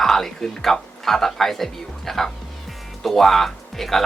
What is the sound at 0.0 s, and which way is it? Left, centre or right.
Speech, centre.